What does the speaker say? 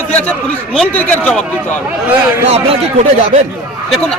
দিয়েছে, পুলিশ মন্ত্রীকে জবাব দিতে হবে। আপনারা কি কোর্টে যাবেন? দেখুন।